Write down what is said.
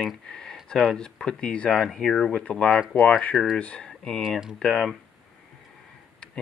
So I'll just put these on here with the lock washers and